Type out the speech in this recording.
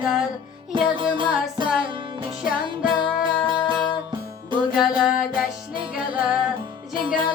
Yadıma sen düşəndə, bu qələ dəşli qələ.